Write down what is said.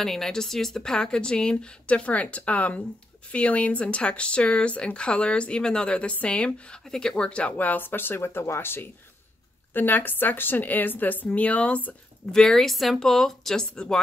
I just used the packaging, different feelings and textures and colors, even though they're the same. I think it worked out well, especially with the washi. The next section is this meals. Very simple, just